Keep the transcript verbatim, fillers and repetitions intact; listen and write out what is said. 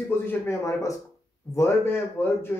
Position पे हमारे पास verb है, वर्ब जो।